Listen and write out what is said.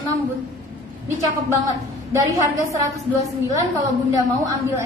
Bun. Ini cakep banget. Dari harga 129 kalau Bunda mau ambil.